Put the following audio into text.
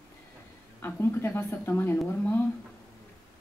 Acum câteva săptămâni în urmă,